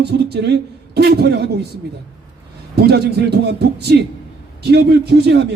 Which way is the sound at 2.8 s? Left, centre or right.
Right.